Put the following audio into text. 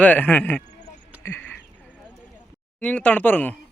അതെ, നീ തണുപ്പിറങ്ങും.